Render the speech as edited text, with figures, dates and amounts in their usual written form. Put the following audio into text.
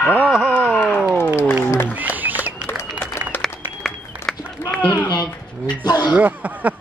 Oh! 30 love.